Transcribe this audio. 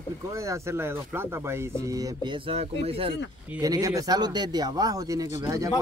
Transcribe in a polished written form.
Explicó es hacerla de dos plantas, pa, y si empieza, como dice él, tiene que empezarlo desde abajo, tiene que empezar ya.